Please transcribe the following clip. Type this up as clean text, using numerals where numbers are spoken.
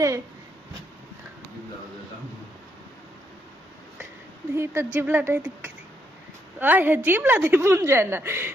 দেখি তোর জিবলাটা এদিকে। আয় হ্যাঁ, জিবলা দিয়ে বোন যায় না।